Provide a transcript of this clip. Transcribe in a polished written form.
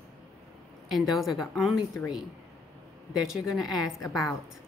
And those are the only three that you're going to ask about.